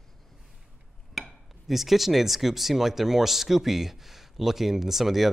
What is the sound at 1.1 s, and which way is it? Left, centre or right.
Speech, centre.